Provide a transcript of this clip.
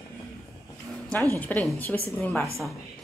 Ai, gente, peraí, deixa eu ver se desembaça.